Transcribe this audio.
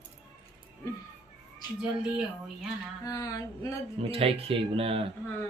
जल्दी होई है ना। हाँ न दीदी। मिठाई खियाइबू ना? हाँ।